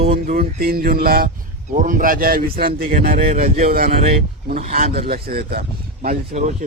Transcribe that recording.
2 जून 3 जूनला वरुण राजा विश्रांती घेणार आहे, रजेवर जाणार आहे, म्हणून हा अंदाज लक्षात येतात. माझे सर्व.